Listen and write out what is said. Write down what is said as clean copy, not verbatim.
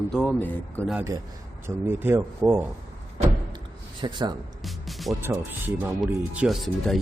도 매끈하게 정리되었고 색상 오차 없이 마무리 지었습니다.